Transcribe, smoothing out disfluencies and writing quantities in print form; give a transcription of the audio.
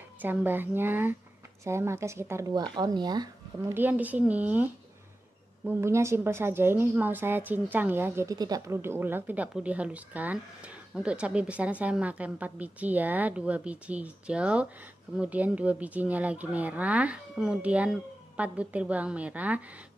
Cambahnya saya pakai sekitar 2 on ya. Kemudian di sini bumbunya simpel saja, ini mau saya cincang ya, jadi tidak perlu diulek, tidak perlu dihaluskan. Untuk cabai besarnya saya pakai 4 biji ya, 2 biji hijau, kemudian 2 bijinya lagi merah, kemudian 4 butir bawang merah,